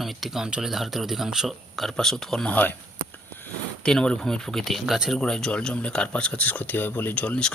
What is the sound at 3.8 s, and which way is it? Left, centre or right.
Speech, centre.